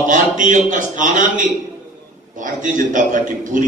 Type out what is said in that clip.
Party యొక్క స్థానాన్ని Bharatiya Janata party puri.